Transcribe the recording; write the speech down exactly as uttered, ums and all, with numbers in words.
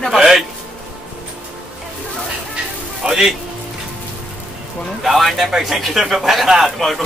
आओ जी। जाओ टाइम पैसे कितने पे पैसा तुम्हारे।